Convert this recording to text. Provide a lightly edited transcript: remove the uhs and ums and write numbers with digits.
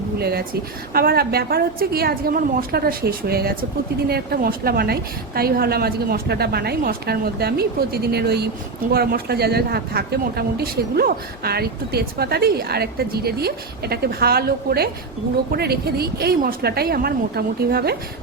ভুলে গেছি। আবার ব্যাপার হচ্ছে কি, আজকে আমার মশলাটা শেষ হয়ে গেছে। প্রতিদিনের একটা মশলা বানাই, তাই ভাবলাম আজকে মশলাটা বানাই। মশলার মধ্যে আমি প্রতিদিনের ওই গরম মশলা যা যা থাকে মোটামুটি সেগুলো, আর একটু তেজপাতা দিই, আর একটা জিরে দিয়ে এটাকে ভালো করে গুঁড়ো করে রেখে দিই। এই মশলাটাই আমার মোটামুটিভাবে।